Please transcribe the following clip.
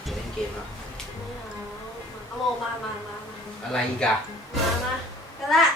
เล่นเกมแล้ว ไม่เอา มาโมมามามามา อะไรอีกอะ มามาก็ได้